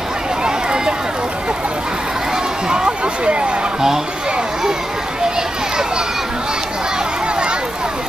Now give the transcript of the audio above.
好。